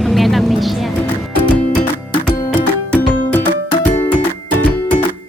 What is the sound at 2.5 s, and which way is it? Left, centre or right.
Music, left.